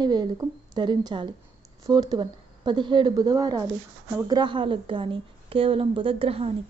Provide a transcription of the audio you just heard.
వేలుకు ధరించాలి. Fourth one, 17 బుధవారాలు నవగ్రహాలకు కానీ కేవలం బుధగ్రహానికి.